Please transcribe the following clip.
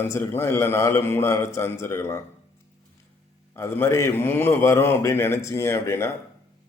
Chance இருக்கலாம், இல்லை 4 3ஆக chance இருக்கலாம். அது மாதிரி 3 வரும் அப்படின்னு நினச்சிங்க அப்படின்னா.